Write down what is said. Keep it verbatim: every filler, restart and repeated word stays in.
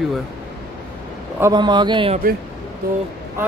View है। तो अब हम आ गए हैं यहाँ पे। तो।